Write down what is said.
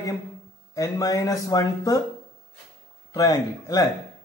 N minus 1th triangle അല്ലേ?